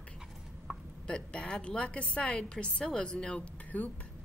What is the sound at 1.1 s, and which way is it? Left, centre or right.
A woman's voice, centre.